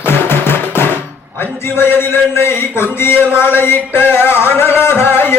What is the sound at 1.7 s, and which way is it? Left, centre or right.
Speech, left.